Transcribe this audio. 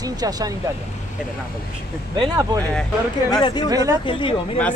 Hincha allá en Italia? Es del Napoli. ¿Del Napoli? Porque mira, tiene un tatuaje el Diego, mira.